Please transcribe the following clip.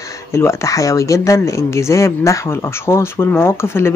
الوقت حيوي جدا لانجذاب نحو الأشخاص والمواقف اللي.